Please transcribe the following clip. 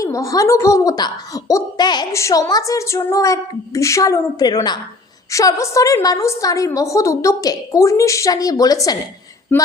মহানুভবতা ও ত্যাগ সমাজের জন্য এক বিশাল অনুপ্রেরণা। সর্বস্তরের মানুষ তাঁর এই মহৎ উদ্যোগকে কুর্নিশ জানিয়ে বলেছেন।